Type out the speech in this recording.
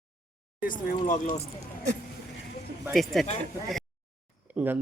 మేము లాగ్లో వస్తాం. తీస్తారు. ఇంకా.